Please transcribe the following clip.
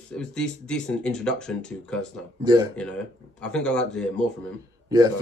It was decent introduction to Kersna. Yeah. You know, I think I'd like to hear more from him. Yeah,